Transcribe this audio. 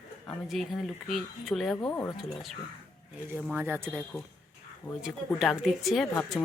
আমি যে এখানে লুকিয়ে চলে যাবো, ওরা চলে আসবে। এই যে মা যাচ্ছে দেখো, ওই যে কুকুর ডাক দিচ্ছে, ভাবছে।